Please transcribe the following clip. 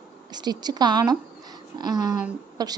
Stitch കാണും, പക്ഷെ.